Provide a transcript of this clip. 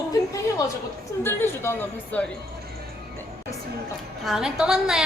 팽팽해가지고 흔들리지도 않아, 뱃살이. 네, 그렇습니다. 다음에 또 만나요.